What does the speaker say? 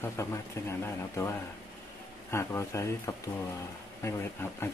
ก็สามารถใช้งานได้นะครับแต่ว่า หากเราใช้กับตัว macOS อาจ